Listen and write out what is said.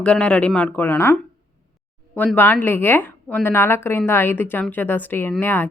ಒಗ್ಗರಣೆ ರೆಡಿ ಮಾಡ್ಕೊಳ್ಳೋಣ. ಒಂದು ಬಾಣಲಿಗೆ ಒಂದು 4ರಿಂದ 5 ಚಮಚದಷ್ಟು ಎಣ್ಣೆ ಹಾಕಿ.